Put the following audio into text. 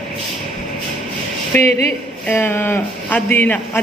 പേര് അദീന.